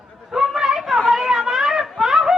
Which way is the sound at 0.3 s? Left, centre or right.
Centre.